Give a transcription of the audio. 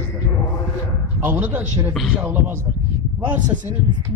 Avını da şereflice avlamazlar. Varsa senin üstüne.